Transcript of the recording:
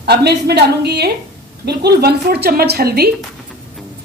अब मैं इसमें डालूंगी ये बिल्कुल 1/4 चम्मच हल्दी।